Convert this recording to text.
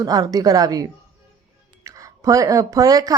आरती करावी. फळे.